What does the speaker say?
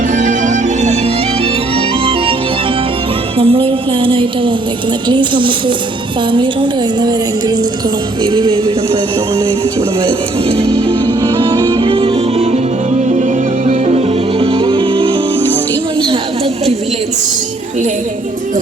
നമ്മളൊരു പ്ലാനായിട്ടാണ് വന്നേക്കുന്നത്. അറ്റ്ലീസ്റ്റ് നമുക്ക് ഫാമിലി റൗണ്ട് കഴിയുന്നവരെങ്കിലും നിൽക്കണം. ബേബിയുടെ പ്രയത്നം കൊണ്ട് ബേബിക്ക് ഇവിടെ വരെ എത്താൻ പറ്റും. Everyone have that privilege, അല്ലേ?